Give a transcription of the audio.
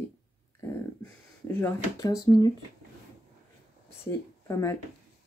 J'aurais fait 15 minutes. C'est pas mal.